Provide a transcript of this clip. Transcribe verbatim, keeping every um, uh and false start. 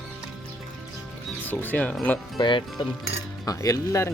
സൂസിയാണ് പെട്ടെന്ന്. ആ, എല്ലാവരും.